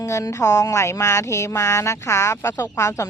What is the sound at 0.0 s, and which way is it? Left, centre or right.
A woman's voice, left.